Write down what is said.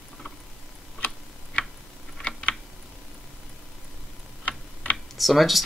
So mae jyst.